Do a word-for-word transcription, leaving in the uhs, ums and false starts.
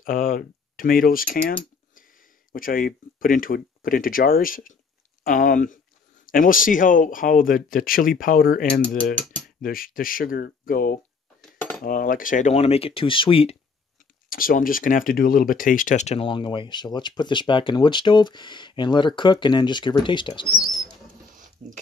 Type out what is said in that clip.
uh, tomatoes can, which I put into a, put into jars. Um, and we'll see how, how the, the chili powder and the, the, the sugar go. Uh, like I say, I don't wanna make it too sweet, so I'm just gonna have to do a little bit of taste testing along the way. So let's put this back in the wood stove and let her cook, and then just give her a taste test.